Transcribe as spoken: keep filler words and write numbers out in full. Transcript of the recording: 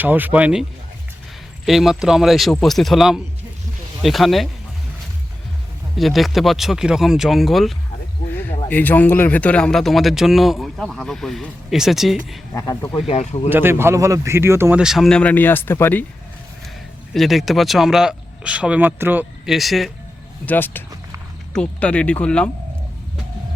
সাহস পাইনি। এইমাত্র আমরা এসে উপস্থিত হলাম এখানে। এই যে দেখতে পাচ্ছ কীরকম জঙ্গল, এই জঙ্গলের ভেতরে আমরা তোমাদের জন্য এসেছি যাতে ভালো ভালো ভিডিও তোমাদের সামনে আমরা নিয়ে আসতে পারি। এই যে দেখতে পাচ্ছ, আমরা সবেমাত্র এসে জাস্ট টোপটা রেডি করলাম।